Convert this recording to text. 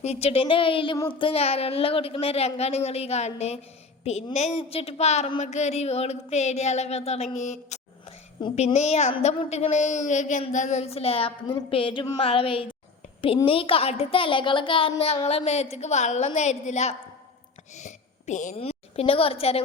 നിച്ചുട്ടിന്റെ കയ്യിൽ മുത്ത് ഞാനുള്ള കൊടുക്കുന്ന രംഗാണ് നിങ്ങൾ ഈ കാണുന്നത്. പിന്നെ നിച്ചുട്ടി പാറമ്മ കയറി ഓൾക്ക് പേടിയാളൊക്കെ തുടങ്ങി. പിന്നെ ഈ അന്തം മുട്ടിക്കണ നിങ്ങൾക്ക് എന്താന്ന് മനസ്സിലായി. അപ്പം പേരും മഴ പെയ്തു. പിന്നെ ഈ കാട്ടിലത്തെ ഇലകളെ കാരണം ഞങ്ങളെ മേത്തേക്ക് വെള്ളം നേരുന്നില്ല. പിന്നെ കുറച്ചു നേരം.